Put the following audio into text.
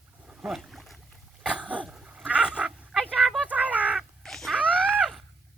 ไอ้จานบ่ใช่ละ